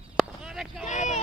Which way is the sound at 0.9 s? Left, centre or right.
Left.